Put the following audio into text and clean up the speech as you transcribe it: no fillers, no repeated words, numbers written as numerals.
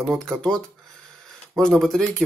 Анод-катод. Можно батарейки.